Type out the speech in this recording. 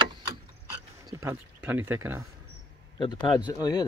The pad's plenty thick enough. Yeah, the pads, oh yeah.